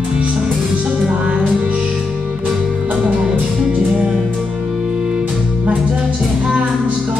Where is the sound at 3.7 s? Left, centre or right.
Right.